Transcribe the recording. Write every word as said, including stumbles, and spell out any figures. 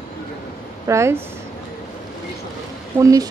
Price উনিশশো।